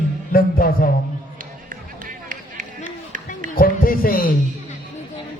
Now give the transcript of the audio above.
1-2 คนที่สี่